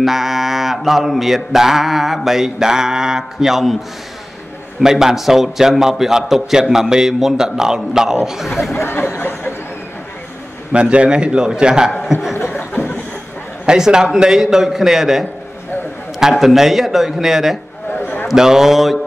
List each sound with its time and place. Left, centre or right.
0.0 s mantra: centre
4.7 s a man's voice: centre
8.7 s a sound: left
10.7 s a man's voice: centre
12.1 s chuckle: centre
12.4 s a sound: left
13.7 s a man's voice: centre
16.2 s mantra: centre
17.9 s a sound: left
18.3 s mantra: centre